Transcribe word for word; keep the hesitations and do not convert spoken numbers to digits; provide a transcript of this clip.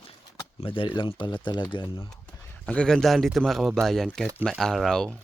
Madali lang pala talaga, no? Ang kagandahan dito, mga kababayan, kahit may araw.